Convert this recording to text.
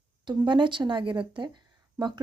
ತುಂಬಾ ಚೆನ್ನಾಗಿರುತ್ತೆ. ಮಕ್ಕಳು.